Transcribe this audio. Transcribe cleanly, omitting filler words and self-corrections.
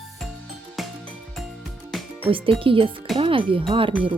Ось такі яскраві, гарні.